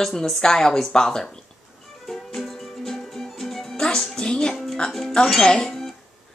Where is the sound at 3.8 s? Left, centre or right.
Centre.